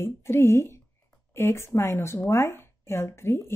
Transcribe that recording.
3, x minus y, L3.